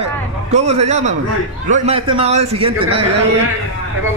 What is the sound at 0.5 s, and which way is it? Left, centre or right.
A man's voice, centre.